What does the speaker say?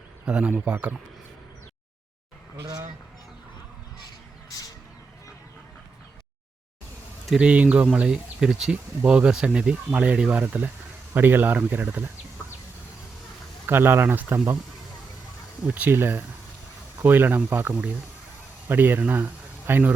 அதை நம்ம பார்க்குறோம். திருஈங்கோய்மலை திருச்சி போகர் சந்நிதி மலையடிவாரத்தில் படிகள் ஆரம்பிக்கிற இடத்துல கல்லாலான ஸ்தம்பம், உச்சியில் கோயிலை நம்ம பார்க்க முடியுது. படியேறுனா 500.